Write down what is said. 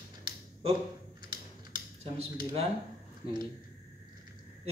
Up. Jam 9. Nggih.